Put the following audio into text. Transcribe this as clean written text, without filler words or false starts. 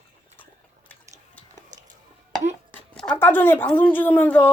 아까 전에 방송 찍으면서.